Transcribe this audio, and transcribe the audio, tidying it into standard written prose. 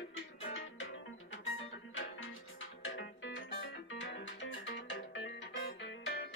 (no speech)